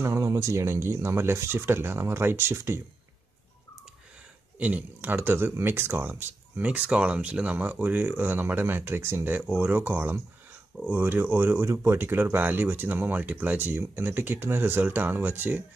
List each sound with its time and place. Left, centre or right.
0.2 s speech: right
4.6 s speech: right
6.6 s speech: centre; by 12.0 s right
12.0 s speech: right